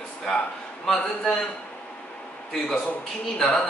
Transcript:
ですが、まあ全然っていうか、その気にならない。